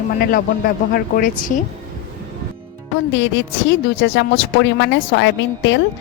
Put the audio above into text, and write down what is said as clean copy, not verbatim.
পরিমাণে লবণ ব্যবহার করেছি। এখন দিয়ে দিচ্ছি 2 চা চামচ পরিমাণে সয়াবিন তেল।